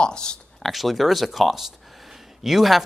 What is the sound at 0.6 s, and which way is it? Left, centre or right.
Speech, centre.